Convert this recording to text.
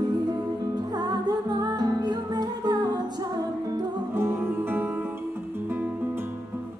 派手な夢がちゃんと。